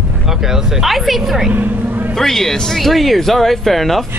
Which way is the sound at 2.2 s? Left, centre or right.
Centre.